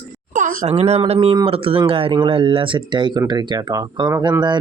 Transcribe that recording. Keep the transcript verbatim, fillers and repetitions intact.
അങ്ങനെ നമ്മുടെ മീൻ വറുത്തതും കാര്യങ്ങളും എല്ലാം സെറ്റായിക്കൊണ്ടിരിക്കുക കേട്ടോ. അപ്പോൾ നമുക്ക് എന്തായാലും.